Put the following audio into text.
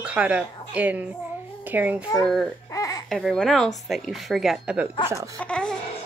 Caught up in caring for everyone else that you forget about yourself.